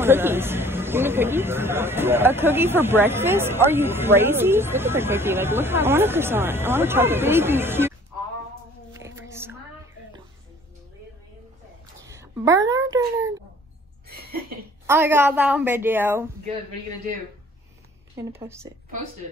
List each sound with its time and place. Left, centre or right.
0.0 s speech: centre
8.9 s a sound: centre
12.0 s speech: centre
14.0 s a sound: right
14.9 s a woman's voice: centre
18.3 s speech: centre